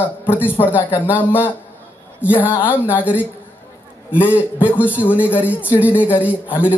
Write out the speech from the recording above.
प्रतिस्पर्धाका नाममा यहाँ आम नागरिकले बेखुसी हुने गरी, चिडिने गरी हामीले।